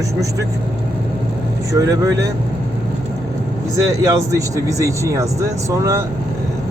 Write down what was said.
Görüşmüştük. Şöyle böyle bize yazdı işte, vize için yazdı. Sonra.